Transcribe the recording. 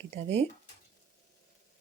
Bé.